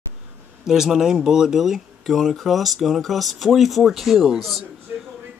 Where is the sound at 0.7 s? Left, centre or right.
Centre.